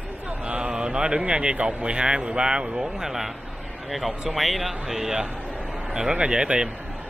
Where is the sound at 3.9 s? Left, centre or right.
Centre.